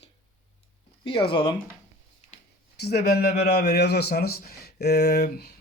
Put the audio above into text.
Bir yazalım. Siz de benimle beraber yazarsanız.